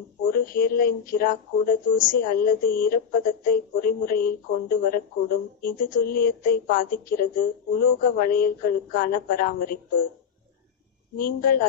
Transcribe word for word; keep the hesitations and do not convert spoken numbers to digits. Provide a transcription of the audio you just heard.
ஒரு hairline crack கூட தூசி அல்லது ஈரப்பதத்தை பொறிமுறையில் கொண்டு வரக்கூடும், இது துல்லியத்தை பாதிக்கிறது. உலோக வளையல்களுக்கான பராமரிப்பு. நீங்கள்.